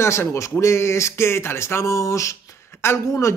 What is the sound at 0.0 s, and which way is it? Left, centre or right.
A man's voice, left.